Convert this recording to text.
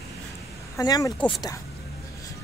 هنعمل كفته.